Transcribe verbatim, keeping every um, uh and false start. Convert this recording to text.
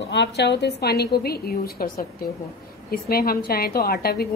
तो आप चाहो तो इस पानी को भी यूज कर सकते हो। इसमें हम चाहें तो आटा भी।